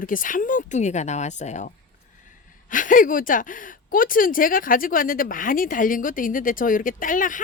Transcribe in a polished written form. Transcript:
이렇게 삼목둥이가 나왔어요. 아이고, 자, 꽃은 제가 가지고 왔는데 많이 달린 것도 있는데 저 이렇게 딸랑.